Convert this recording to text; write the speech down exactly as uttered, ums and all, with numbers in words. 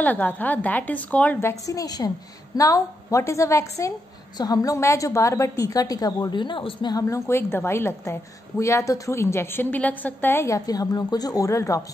लगा था, that is called vaccination. Now what is a vaccine? So हम लोग, मैं जो बार बार टीका टीका बोल रही हूँ ना, उसमें हम लोग को एक दवाई लगता है, वो या तो थ्रू इंजेक्शन भी लग सकता है या फिर हम लोग को जो ओरल ड्रॉप्स।